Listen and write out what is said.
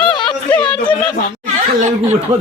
আসতে পারছে না।